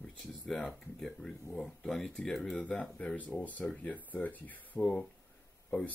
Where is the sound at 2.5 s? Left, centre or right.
Centre.